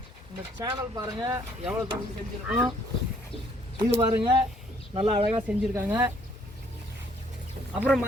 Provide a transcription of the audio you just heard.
இந்த சேனல் பாருங்க, எவ்வளோ பெருசு செஞ்சுருக்கோம். இது பாருங்க, நல்லா அழகாக செஞ்சுருக்காங்க. அப்புறம்.